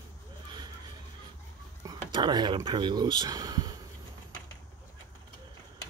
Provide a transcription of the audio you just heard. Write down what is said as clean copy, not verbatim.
I thought I had them pretty loose.